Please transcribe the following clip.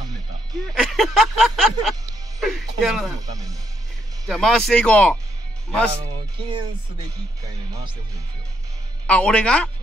めた。やらな。このために。じゃあ回していこう。回し、記念すべき1回目回してほしいんですよ。あ、俺が？